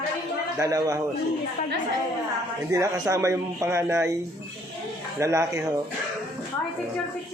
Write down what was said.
Dalawa ho. Hindi nakasama yung panganay. Lalaki ho. Ay, picture, picture.